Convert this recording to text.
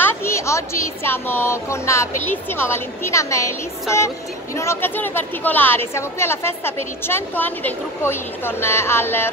Oggi siamo con la bellissima Valentina Melis. Ciao a tutti. In un'occasione particolare, siamo qui alla festa per i 100 anni del gruppo Hilton al